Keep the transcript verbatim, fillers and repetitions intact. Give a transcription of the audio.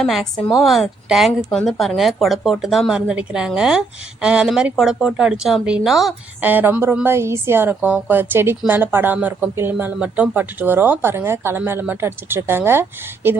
Maximum டேங்குக்கு வந்து பாருங்கள், கொடை போட்டு தான் மருந்தடிக்கிறாங்க. அந்த மாதிரி கொடை போட்டு அடித்தோம் அப்படின்னா ரொம்ப ரொம்ப ஈஸியாக இருக்கும். செடிக்கு மேலே படாமல் இருக்கும், பில்லு மேலே மட்டும் பட்டுட்டு வரும். பாருங்கள், களை மேலே மட்டும் அடிச்சிட்ருக்காங்க. இது.